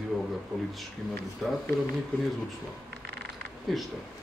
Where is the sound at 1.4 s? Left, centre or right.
Centre.